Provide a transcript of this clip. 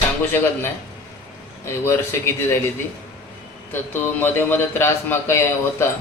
सांगू शकत नाही वर्ष किती झाली ती. तर तो मध्ये मध्ये त्रास माका होता.